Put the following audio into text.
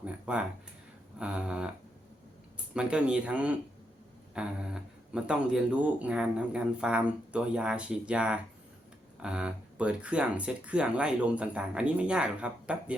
นะว่า มันก็มีทั้ง มันต้องเรียนรู้งานนะงานฟาร์ม ตัวยาฉีดยา เปิดเครื่องเซตเครื่องไล่ลมต่างๆ อันนี้ไม่ยากหรอกครับแป๊บเดียว